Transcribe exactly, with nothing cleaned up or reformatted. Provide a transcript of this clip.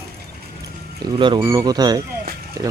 এগুলো আর অন্য কোথায়।